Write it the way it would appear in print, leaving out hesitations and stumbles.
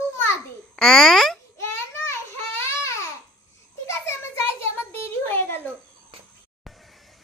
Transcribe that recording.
চুমা দে। হ্যাঁ? এ নয়, হ্যাঁ ঠিক আছে, আমি যাই যে আমার দেরি হয়ে গেল।